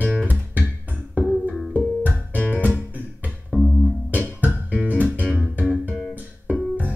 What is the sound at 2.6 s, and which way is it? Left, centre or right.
Music, right.